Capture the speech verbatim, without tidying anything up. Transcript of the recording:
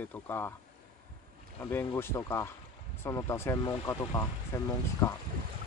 とか弁護士とかその他専門家とか専門機関。